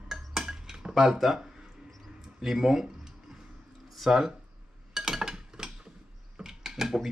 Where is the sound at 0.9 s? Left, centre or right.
Centre.